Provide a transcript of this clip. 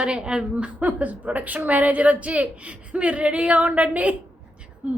Production manager వచ్చి మీరు రెడీగా ఉండండి.